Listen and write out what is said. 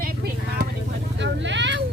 เอาแล้ว